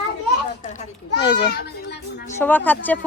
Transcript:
এই যে শোভা খাচ্ছে।